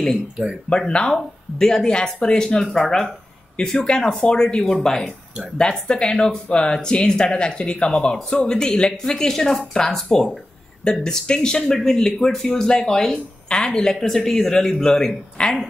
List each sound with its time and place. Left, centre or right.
0.7 s speech: centre